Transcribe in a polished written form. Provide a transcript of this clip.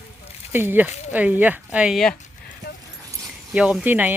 ไอ้ยะไอ้ยะไอ้ยะ ยอมที่ไหน